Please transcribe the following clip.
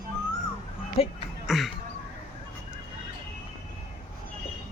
Hey.